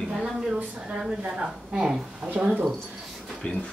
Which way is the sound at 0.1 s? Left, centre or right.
Centre.